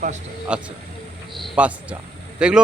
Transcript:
আচ্ছা, 5টা। তো এগুলো।